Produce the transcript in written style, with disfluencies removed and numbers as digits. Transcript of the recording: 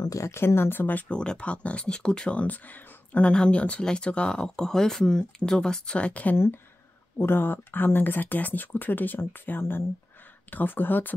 Und die erkennen dann zum Beispiel, oh, der Partner ist nicht gut für uns. Und dann haben die uns vielleicht sogar auch geholfen, sowas zu erkennen. Oder haben dann gesagt, der ist nicht gut für dich. Und wir haben dann drauf gehört.